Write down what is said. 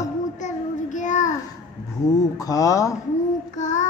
कबूतर उड़ गया। भूखा। भूखा।